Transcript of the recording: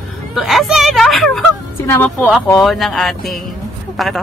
To SNR! Sinama po ako ng ating, pakita.